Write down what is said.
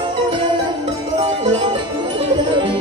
Tôi lặng.